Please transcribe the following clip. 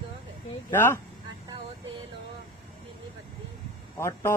क्या? आटा हो, तेल हो, चीनी पत्ती। आटा।